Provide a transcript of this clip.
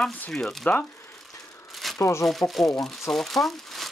Свет, да? Тоже упакован в целлофан.